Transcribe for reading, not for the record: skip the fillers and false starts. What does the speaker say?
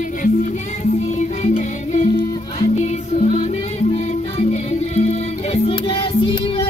ደስ ደስ ይበለን፣ አዲሱ ዓመት መጣልን። ደስ ደስ።